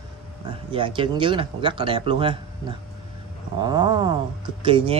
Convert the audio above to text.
Nè, vàng chân dưới nè, còn rất là đẹp luôn ha. Nè. Ồ, cực kỳ nha.